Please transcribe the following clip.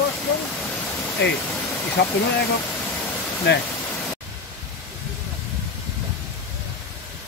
Ey, ich hab nur Ärger. Nee.